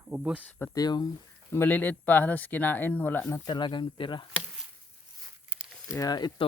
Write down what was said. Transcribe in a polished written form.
Ubos, pati yung maliliit pa halos kinain, wala na talagang natira. Kaya ito.